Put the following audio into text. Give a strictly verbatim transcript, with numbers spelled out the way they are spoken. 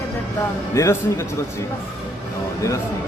일단 내렸으니까 찍었지. 어, 내렸으니까.